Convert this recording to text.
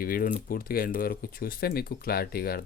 ఈ వీడియోని పూర్తిగా ఎండ్ వరకు చూస్తే మీకు క్లారిటీగా.